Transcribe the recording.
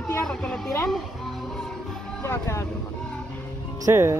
Tierra que le tiremos, ya va a quedar bien bonito. Sí.